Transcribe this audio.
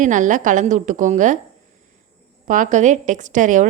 நல்லா கலந்து விட்டுக்கோங்க. பார்க்கவே டெக்ஸ்டர் எவ்வளோ.